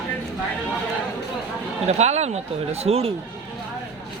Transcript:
এটা ফালার মতো, এটা সরু।